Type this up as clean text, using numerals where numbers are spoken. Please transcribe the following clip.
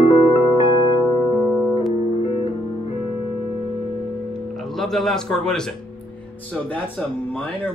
I love that last chord. What is it? So that's a minor